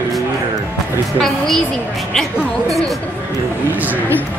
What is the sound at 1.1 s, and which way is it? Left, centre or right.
Speech, centre.